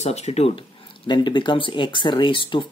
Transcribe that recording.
Substitute, then it becomes x raised to